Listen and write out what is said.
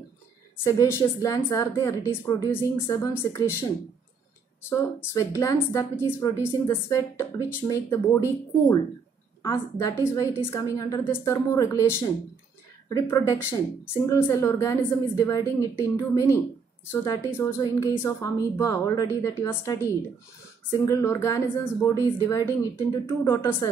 Sebaceous glands are there, it is producing sebum secretion. So sweat glands, that which is producing the sweat which make the body cool, as that is why it is coming under this thermoregulation. Reproduction, single cell organism is dividing it into many. So that is also in case of amoeba already that you have studied. Single organism's body is dividing it into two daughter cells.